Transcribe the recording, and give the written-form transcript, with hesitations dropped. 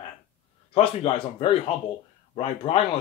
Trust me, guys, I'm very humble, but I brag on